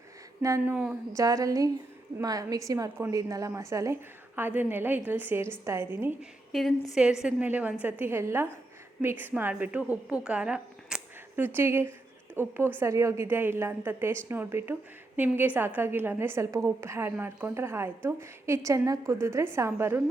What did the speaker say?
ನಾನು ಜಾರಲ್ಲಿ ಮಿಕ್ಸಿ ಮಾಡ್ಕೊಂಡಿದ್ನಲ್ಲ ಮಸಾಲೆ, ಅದನ್ನೆಲ್ಲ ಇದ್ರಲ್ಲಿ ಸೇರಿಸ್ತಾ ಇದ್ದೀನಿ. ಇದನ್ನು ಸೇರಿಸಿದ ಮೇಲೆ ಒಂದು ಸತಿ ಎಲ್ಲ ಮಿಕ್ಸ್ ಮಾಡಿಬಿಟ್ಟು ಉಪ್ಪು ಖಾರ ರುಚಿಗೆ ಉಪ್ಪು ಸರಿ ಹೋಗಿದೆಯಾ ಇಲ್ಲ ಅಂತ ಟೇಸ್ಟ್ ನೋಡಿಬಿಟ್ಟು ನಿಮಗೆ ಸಾಕಾಗಿಲ್ಲ ಅಂದರೆ ಸ್ವಲ್ಪ ಉಪ್ಪು ಆ್ಯಡ್ ಮಾಡಿಕೊಂಡ್ರೆ ಆಯಿತು. ಇದು ಚೆನ್ನಾಗಿ ಕುದಿದ್ರೆ ಸಾಂಬಾರು.